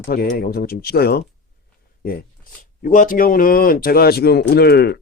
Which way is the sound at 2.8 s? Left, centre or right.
Left.